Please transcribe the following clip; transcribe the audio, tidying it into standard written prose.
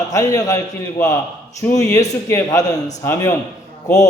달려갈 길과 주 예수께 받은 사명, 고.